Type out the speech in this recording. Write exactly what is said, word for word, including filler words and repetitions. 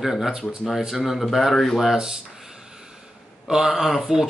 In. That's what's nice. And then the battery lasts uh, on a full